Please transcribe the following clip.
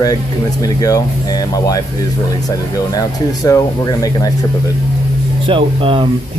Greg convinced me to go, and my wife is really excited to go now too, so we're going to make a nice trip of it. So,